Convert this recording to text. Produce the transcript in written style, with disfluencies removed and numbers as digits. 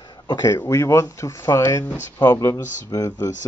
Okay, we want to find problems with the